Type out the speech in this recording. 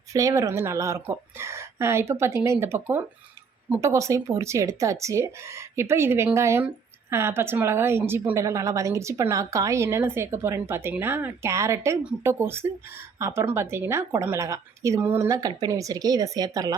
Flavour வந்து நல்லாயிருக்கும். இப்போ பார்த்திங்கன்னா இந்த பக்கம் முட்டைக்கோசையும் பொரித்து எடுத்தாச்சு. இப்போ இது வெங்காயம், பச்சை மிளகாய், இஞ்சி பூண்டெல்லாம் நல்லா வதங்கிடுச்சு. இப்போ நான் காய் என்னென்ன சேர்க்க போகிறேன்னு பார்த்தீங்கன்னா கேரட்டு, முட்டைக்கோசு, அப்புறம் பார்த்தீங்கன்னா குடமிளகாய், இது மூணு தான் கட் பண்ணி வச்சுருக்கேன். இதை சேர்த்துடலாம்.